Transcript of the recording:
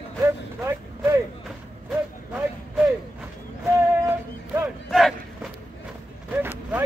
Left, right, left. Left, right, left. Left, turn. Left. Left, right.